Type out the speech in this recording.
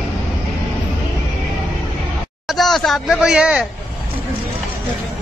जाओ, साथ में कोई है।